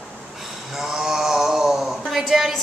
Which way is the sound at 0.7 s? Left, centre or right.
Centre.